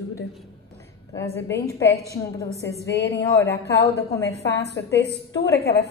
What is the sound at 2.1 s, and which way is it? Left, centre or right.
A woman's voice, centre.